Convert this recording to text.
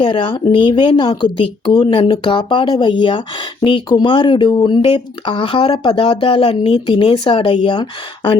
నీవే నాకు దిక్కు, నన్ను కాపాడవయ్యా, నీ కుమారుడు ఉండే ఆహార పదార్థాలన్నీ తినేశాడయ్యా అని.